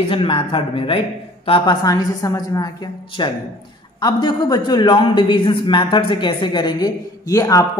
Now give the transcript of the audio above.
Method में, right. तो आप आसानी से समझ में आ गया। चलिए अब देखो बच्चों long division method से कैसे करेंगे, ये आपको।